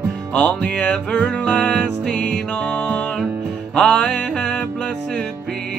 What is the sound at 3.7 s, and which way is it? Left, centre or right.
Music, centre.